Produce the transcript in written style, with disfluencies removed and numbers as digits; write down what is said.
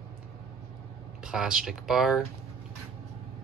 Plastic bar.